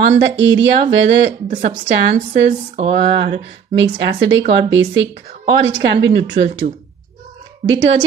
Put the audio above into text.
On the area whether the substances are mixed acidic or basic, or it can be neutral too. Detergent.